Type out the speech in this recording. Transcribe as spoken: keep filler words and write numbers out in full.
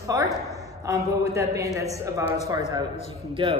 Far, um, but with that band, that's about as far as out as you can go.